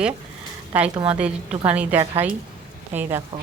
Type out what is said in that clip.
তাই তোমাদের একটুখানি দেখাই। এই দেখো।